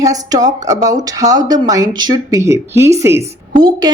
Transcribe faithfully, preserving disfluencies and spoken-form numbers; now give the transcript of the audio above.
Has talked about how the mind should behave. He says, who can